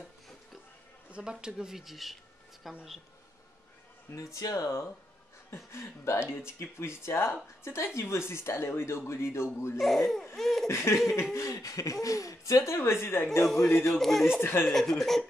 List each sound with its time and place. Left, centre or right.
1.1 s speech: centre
4.1 s speech: left
4.6 s speech: left
9.8 s speech: centre
10.7 s speech: left
11.5 s speech: left
12.7 s speech: left
13.4 s speech: centre
14.4 s speech: left
14.7 s speech: centre